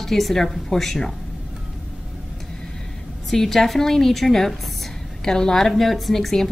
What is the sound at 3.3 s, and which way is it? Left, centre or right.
Speech, centre.